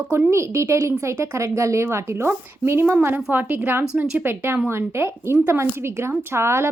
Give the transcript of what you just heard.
కొన్ని డీటెయిలింగ్స్ అయితే కరెక్ట్గా లేవు వాటిలో. మినిమం మనం 40 గ్రామ్స్ నుంచి పెట్టాము అంటే ఇంత మంచి విగ్రహం చాలా.